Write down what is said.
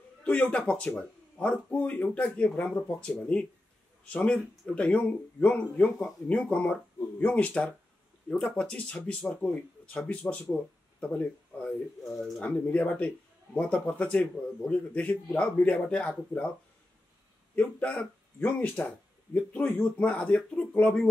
त्यो एउटा पक्ष भयो। अर्को एउटा के राम्रो पक्ष भने समीर एउटा young new comer, young star, एउटा 25-26 वर्षको तपाईँले हामीले मिडियाबाटै, म त प्रत्यक्ष भोगेको देखेको कुरा हो, मिडियाबाटै आएको कुरा हो। एउटा यङ स्टार यत्रो युथमा आज यत्रो क्लबिङ।